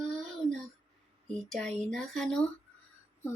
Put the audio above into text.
วนะ ดีใจนะคะเนาะ